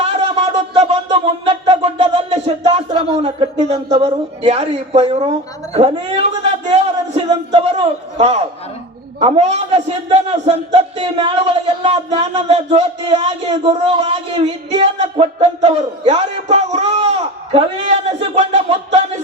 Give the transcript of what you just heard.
ಮಾಡುತ್ತಾ ಬಂದು ಮುಮ್ಮೆಟ್ಟ ಗುಡ್ಡದಲ್ಲಿ ಸಿದ್ಧಾಶ್ರಮವನ್ನು ಕಟ್ಟಿದಂತವರು. ಯಾರಿಪ್ಪ ಇವರು? ಕಲಿಯುಗದ ದೇವರೆನಿಸಿದಂತವರು. ಅಮೋಘ ಸಿದ್ಧನ ಸಂತತಿ ಮ್ಯಾಳುಗಳಿಗೆಲ್ಲ ಜ್ಞಾನದ ಜ್ಯೋತಿಯಾಗಿ ಗುರುವಾಗಿ ವಿದ್ಯೆಯನ್ನು ಕೊಟ್ಟಂತವರು. ಯಾರಿಪ್ಪ ಗುರು? ಕವಿ ಅನಿಸಿಕೊಂಡ ಮುತ್ತ.